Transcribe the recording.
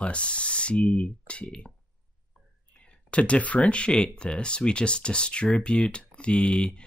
Plus ct. To differentiate this, we just distribute the